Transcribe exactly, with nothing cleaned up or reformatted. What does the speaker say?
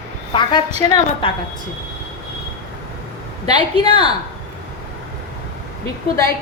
তাকাচ্ছে না, আবার তাকাচ্ছে। দেয় কি না বৃক্ষ দেয়।